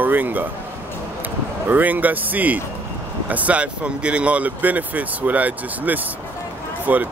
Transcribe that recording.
Moringa. Moringa seed. Aside from getting all the benefits what I just listed for the